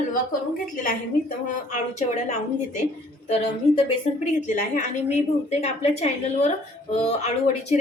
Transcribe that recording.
हलवा करून घेतलेला आहे मी, तर मग आळूच्या वड्या लावून घेते. तर मी इथं बेसन पीठ घेतलेलं आहे आणि मी बहुतेक आपल्या चॅनलवर आळूवडीची.